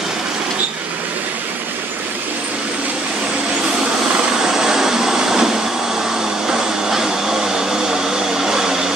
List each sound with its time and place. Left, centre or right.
4.4 s vehicle: centre
6.4 s vacuum cleaner: centre